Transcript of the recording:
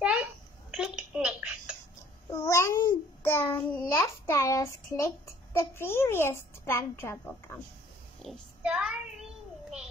Then click next. When the left arrow is clicked, the previous backdrop will come. Story name.